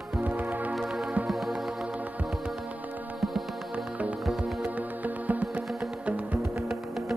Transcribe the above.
(no speech)